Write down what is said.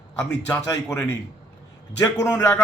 আপনি যাচাই করে নিন। যে কোনো জায়গা।